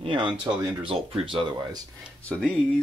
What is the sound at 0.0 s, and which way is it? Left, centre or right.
Speech, right.